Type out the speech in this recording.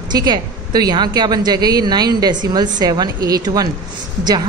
ठीक है, तो यहाँ क्या बन जाएगा ये 9.781। जहाँ।